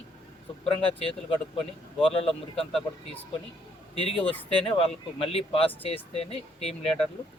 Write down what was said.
శుభ్రంగా చేతులు కడుక్కొని, బోర్లలో మురికంతా కూడా తీసుకొని తిరిగి వస్తేనే వాళ్ళకు మళ్ళీ పాస్ చేస్తేనే టీం లీడర్లు.